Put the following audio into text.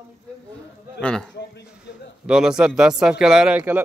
Mana. Xudo xohlasa, доставка lari, akalar.